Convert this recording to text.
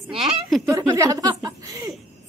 हैं? तोरे को ज्यादा।